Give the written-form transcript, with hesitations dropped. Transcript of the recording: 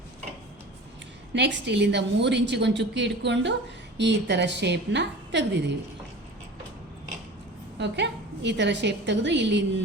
Next ಇಲ್ಲಿಂದ 3 ಇಂಚಿಗೊಂದು ಚುಕ್ಕಿ ಇಟ್ಕೊಂಡು ಈ ಥರ ಶೇಪ್ನ ತೆಗೆದಿದ್ದೀವಿ. ಓಕೆ, ಈ ಥರ ಶೇಪ್ ತೆಗೆದು ಇಲ್ಲಿ.